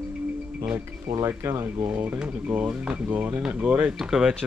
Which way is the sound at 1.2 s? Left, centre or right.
Right.